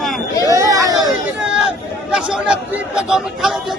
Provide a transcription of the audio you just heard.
আগামী দিনে দেশনেত্রী বেগম খালেদা।